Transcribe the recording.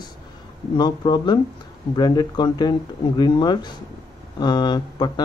No problem. Branded content, green marks, partner.